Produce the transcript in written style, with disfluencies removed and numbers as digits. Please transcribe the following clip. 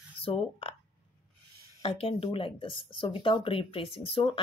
So I can do like this, so without retracing. So